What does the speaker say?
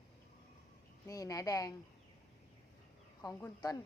นี่แหนแดง ของคุณต้น